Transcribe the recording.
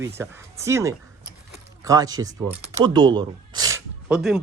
Дивіться, ціни, качество по долару. Один.